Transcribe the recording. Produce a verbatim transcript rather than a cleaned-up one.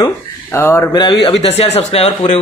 और मेरा अभी अभी दस हज़ार सब्सक्राइबर पूरे।